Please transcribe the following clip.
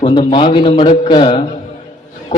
ಒಂದು ಮಾವಿನ ಮಡಕ್ಕ.